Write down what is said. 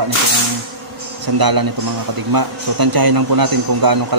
Nitong sandalan nito mga kadigma. So tansyahin lang po natin kung gaano.